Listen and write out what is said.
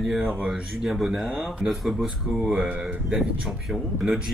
Julien Bonnard, notre Bosco David Champion, notre